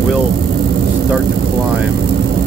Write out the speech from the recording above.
Will start to climb.